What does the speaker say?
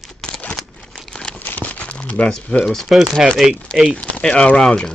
But I was supposed to have eight Origins.